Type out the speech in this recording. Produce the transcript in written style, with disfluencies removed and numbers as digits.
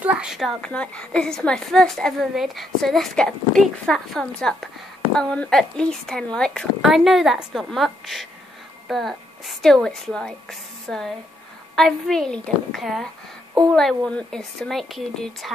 Slash Darknight. This is my first ever vid, so let's get a big fat thumbs up on at least 10 likes. I know that's not much, but still it's likes, so I really don't care. All I want is to make you do